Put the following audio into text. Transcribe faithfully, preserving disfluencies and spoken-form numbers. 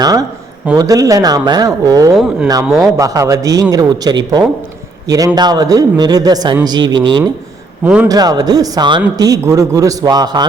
முதல்ல நாம் ஓம் நமோ பகவதிங்கிற உச்சரிப்போம். இரண்டாவது மிருத சஞ்சீவினின்னு, மூன்றாவது சாந்தி குரு குரு ஸ்வாஹா.